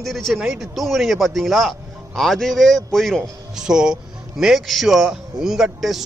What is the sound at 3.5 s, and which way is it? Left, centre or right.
A man's voice, centre.